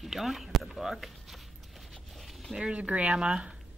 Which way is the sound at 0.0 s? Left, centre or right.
Centre.